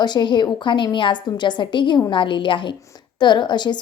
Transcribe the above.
असे हे उखाणे मी आज तुमच्यासाठी घेऊन आलेले आहे. तर असे.